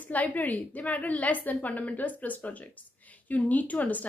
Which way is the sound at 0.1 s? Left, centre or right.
Left.